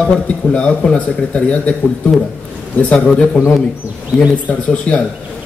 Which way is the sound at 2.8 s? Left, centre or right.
Left.